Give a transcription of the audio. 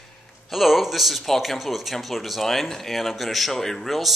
Hello, this is Paul Kempler with Kempler Design, and I'm going to show a real